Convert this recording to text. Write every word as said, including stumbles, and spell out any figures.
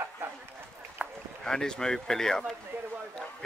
And he's moved Billy up.